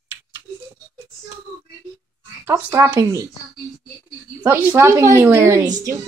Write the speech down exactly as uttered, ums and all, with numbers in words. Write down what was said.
Stop slapping me. Stop slapping me, Larry.